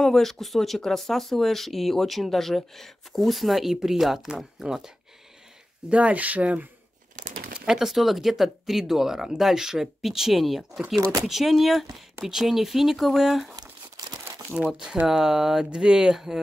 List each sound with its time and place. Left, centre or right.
0.0 s speech: centre
5.9 s speech: right
7.5 s speech: centre
15.0 s speech: centre